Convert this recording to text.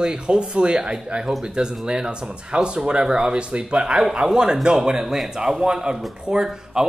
Hopefully, I hope it doesn't land on someone's house or whatever, obviously, but I want to know when it lands. I want a report. I